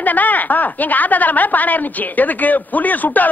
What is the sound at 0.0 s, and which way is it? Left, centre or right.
A woman's voice, left.